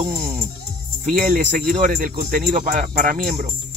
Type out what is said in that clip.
Fieles seguidores del contenido para miembros.